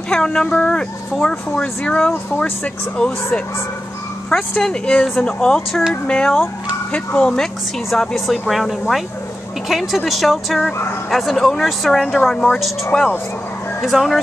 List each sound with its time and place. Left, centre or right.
0.1 s speech: centre
4.4 s speech: centre
5.7 s speech: centre
6.0 s speech: centre
7.9 s speech: centre
13.7 s speech: centre